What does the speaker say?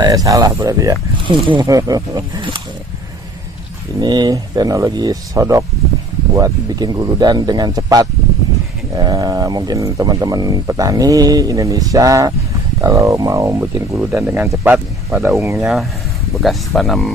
Saya salah berarti ya. Ini teknologi sodok buat bikin guludan dengan cepat. Ya, mungkin teman-teman petani Indonesia kalau mau bikin guludan dengan cepat, pada umumnya bekas tanam